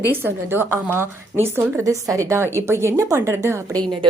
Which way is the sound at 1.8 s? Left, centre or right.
Right.